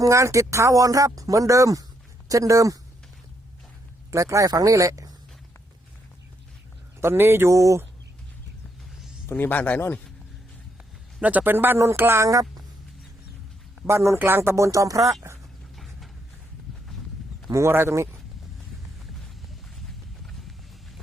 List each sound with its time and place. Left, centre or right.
0.1 s speech: right
4.1 s speech: right
7.0 s speech: right
7.5 s speech: right
9.3 s speech: left
11.2 s a man's voice: right
11.4 s speech: right
13.8 s speech: right
14.3 s speech: right
14.5 s speech: right
17.7 s speech: right